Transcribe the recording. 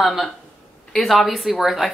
Is obviously worth, I